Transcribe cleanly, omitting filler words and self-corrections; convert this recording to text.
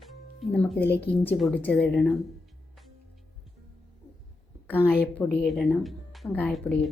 ഇനി നമുക്കിതിലേക്ക് ഇഞ്ചി പൊടിച്ചത് ഇടണം, കായപ്പൊടി ഇടണം. അപ്പം കായപ്പൊടി.